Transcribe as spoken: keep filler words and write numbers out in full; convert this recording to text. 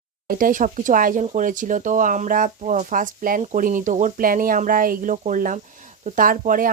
এটাই সব কিছু আয়োজন করেছিল। তো আমরা ফার্স্ট প্ল্যান করিনি, তো ওর প্ল্যানেই আমরা এগুলো করলাম। তো তারপরে।